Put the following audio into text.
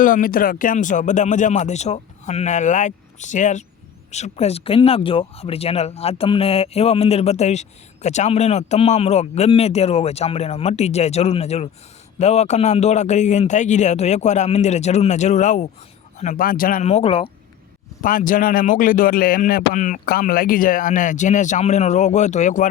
Hello મિત્ર, કેમ છો બધા? મજામાં દેશો? અને like, share, subscribe કરી નાખજો આપણી ચેનલ. આ તમને એવા મંદિર બતાવીશ કે ચામડીનો તમામ રોગ, ગમે તે રોગ હોય ચામડીનો, મટી જાય જરૂર ને જરૂર. દવાખાના દોડા કરી કરીને થાકી ગયા તો એકવાર આ મંદિરે જરૂર ને જરૂર આવવું અને 5 જણાને મોકલો. 5 જણાને મોકલી દો એટલે એમને પણ કામ લાગી જાય. અને જેને ચામડીનો રોગ હોય તો એકવાર.